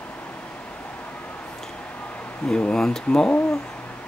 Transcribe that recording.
You want more?